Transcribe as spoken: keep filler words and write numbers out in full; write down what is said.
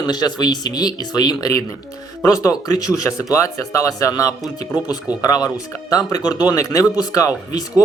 Лише своїй сім'ї і своїм рідним. Просто кричуща ситуація сталася на пункті пропуску Рава Руська. Там прикордонник не випускав військових.